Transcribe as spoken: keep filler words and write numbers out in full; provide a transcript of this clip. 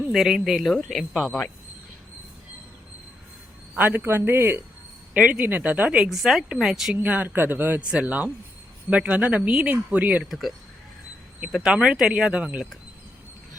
நிறைந்தேலோர் எம்பாவாய். அதுக்கு வந்து எழுதினது, அதாவது எக்ஸாக்ட் மேட்சிங்காக இருக்காது வேர்ட்ஸ் எல்லாம். பட் வந்து அந்த மீனிங் புரியறதுக்கு, இப்போ தமிழ் தெரியாதவங்களுக்கு.